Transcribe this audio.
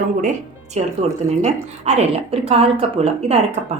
കൂടെ ചേർത്ത് കൊടുക്കുന്നുണ്ട്. അരയല്ല, ഒരു 1/4 കപ്പ് വെള്ളം. ഇത് അരക്കപ്പാണ്.